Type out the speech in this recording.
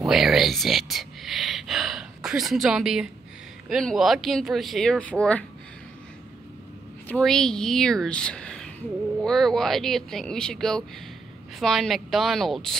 Where is it? Chris and Zombie, been walking for here for 3 years. Why do you think we should go find McDonald's?